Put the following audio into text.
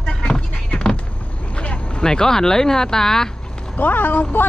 Này có hành lý nữa hả ta? Có không có.